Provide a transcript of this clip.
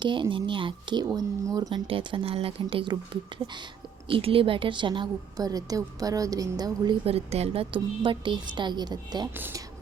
ನೆನೆ ಹಾಕಿ ಒಂದು 3 ಗಂಟೆ ಅಥವಾ 4 ಗಂಟೆಗೆ ರುಬ್ಬಿಟ್ರೆ ಇಡ್ಲಿ ಬ್ಯಾಟರ್ ಚೆನ್ನಾಗಿ ಉಬ್ಬರುತ್ತೆ. ಉಬ್ಬರೋದ್ರಿಂದ ಹುಳಿ ಬರುತ್ತೆ ಅಲ್ವ, ತುಂಬ ಟೇಸ್ಟಾಗಿರುತ್ತೆ.